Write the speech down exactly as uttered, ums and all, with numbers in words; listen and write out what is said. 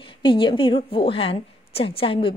vì nhiễm virus Vũ Hán. Chàng trai mười.